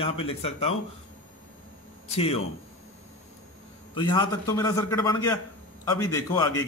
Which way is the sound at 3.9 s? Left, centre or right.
Centre.